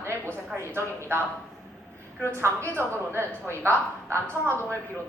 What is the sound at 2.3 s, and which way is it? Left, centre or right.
A woman's voice, right.